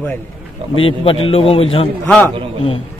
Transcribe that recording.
BJP ପାର୍ଟିର ଲୋକ ବୋଲଛନ୍। ହଁ।